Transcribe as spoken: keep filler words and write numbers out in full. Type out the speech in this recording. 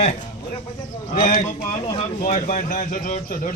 બાપા હાલો હારું. પાંચ પાંચ સાત છ અડસઠ.